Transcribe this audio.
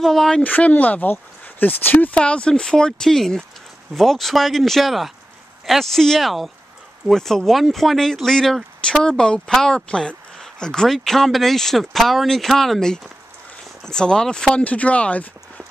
The line trim level, this 2014 Volkswagen Jetta SEL with the 1.8 liter turbo power plant. A great combination of power and economy. It's a lot of fun to drive.